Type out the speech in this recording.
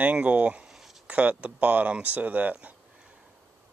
Angle cut the bottom so that